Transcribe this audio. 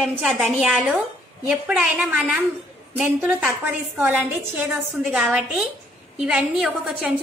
చెంచా ధనియాలు. ఎప్పుడైనా మనం మెంతులు తక్కువ తీసుకోవాలండి, చేదు వస్తుంది కాబట్టి. ఇవన్నీ ఒక్కొక్క చెంచా.